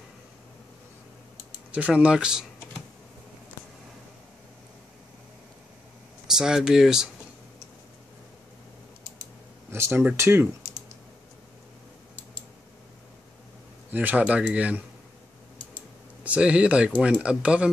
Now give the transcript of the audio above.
Different looks. Side views. That's number 2. And there's Hotdog again. See, he like went above and